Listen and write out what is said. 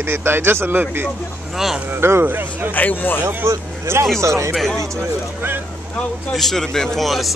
That thing just a little bit. No. Do it. A1. He will come back. You should have been pouring the.